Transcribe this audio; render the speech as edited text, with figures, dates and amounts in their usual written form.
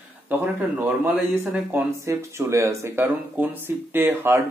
তখন একটা নর্মালাইজেশনের কনসেপ্ট চলে আসে, কারণ কোন শিফটে হার্ড।